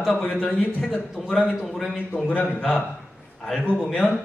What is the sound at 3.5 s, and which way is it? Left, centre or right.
Speech, centre.